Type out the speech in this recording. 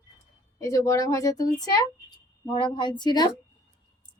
এই যে বড়া ভাজা তুলছে, বড়া ভাজছিলাম।